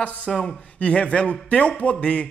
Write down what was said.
Coração e revela o teu poder.